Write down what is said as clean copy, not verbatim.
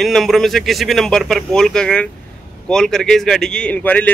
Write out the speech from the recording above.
इन नंबरों में से किसी भी नंबर पर कॉल करके इस गाड़ी की इंक्वायरी ले।